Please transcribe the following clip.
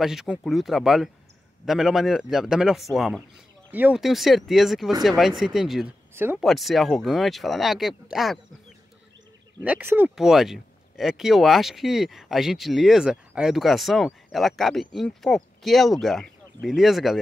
Pra gente concluir o trabalho da melhor maneira, da melhor forma. E eu tenho certeza que você vai ser entendido. Você não pode ser arrogante, falar, não, que, não é que você não pode. É que eu acho que a gentileza, a educação, ela cabe em qualquer lugar. Beleza, galera?